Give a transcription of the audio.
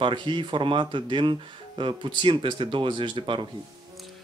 Eparhie formată din puțin peste 20 de parohii.